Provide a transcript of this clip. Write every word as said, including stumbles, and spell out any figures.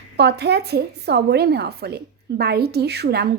কথায় আছে সবরে মেওয়া ফলে। বাড়িটি সুনাম।